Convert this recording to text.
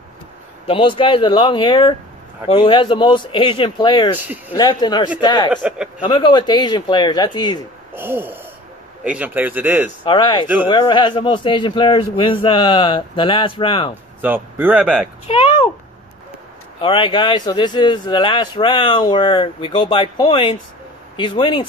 The most guys with long hair, or who has the most Asian players left in our stacks. I'm going to go with the Asian players. That's easy. Oh, Asian players it is. All right, so whoever has the most Asian players wins the last round. So, be right back. Ciao. All right, guys, so this is the last round where we go by points. He's winning.